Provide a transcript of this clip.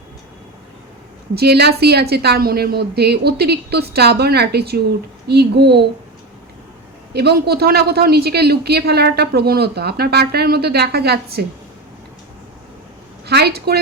Jealousy আছে তার মনের মধ্যে, অতিরিক্ত stubborn attitude, ego এবং কোথাও না কোথাও নিজেকে লুকিয়ে ফেলার একটা প্রবণতা আপনার পার্টনারের মধ্যে দেখা যাচ্ছে। হাইড করে।